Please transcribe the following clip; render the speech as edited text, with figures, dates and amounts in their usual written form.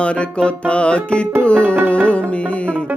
কথা কি তুমি।